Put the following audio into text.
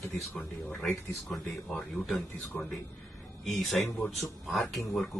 తీసుకోండి, are right తీసుకోండి, are you turn తీసుకోండి. ఈ sign boards parking వరకు.